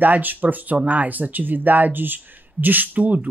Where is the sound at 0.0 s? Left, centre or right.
Right.